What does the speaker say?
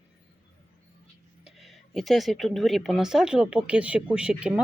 І це я собі тут в дворі понасаджувала, поки ще кущики.